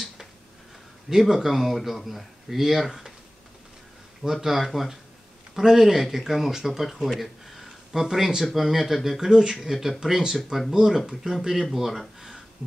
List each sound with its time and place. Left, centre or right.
1.1 s speech: centre
4.2 s speech: centre
9.6 s speech: centre
11.6 s speech: centre